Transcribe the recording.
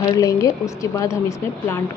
भर लेंगे, उसके बाद हम इसमें प्लांट।